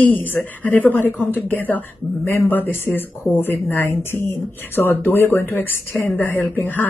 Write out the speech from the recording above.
And everybody come together. Remember, this is COVID-19. So although you're going to extend a helping hand,